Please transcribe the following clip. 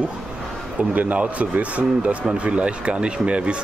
Um genau zu wissen, dass man vielleicht gar nicht mehr wissen.